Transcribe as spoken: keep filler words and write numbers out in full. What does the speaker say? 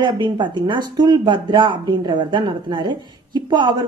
அப்படின்னு பாத்தீங்கன்னா ஸ்துல் பத்ரா அப்படின்றவர் தான் நடத்தினாரு. இப்போ அவர்.